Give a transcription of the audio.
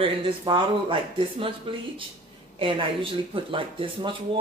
In this bottle, like this much bleach, and I usually put like this much water.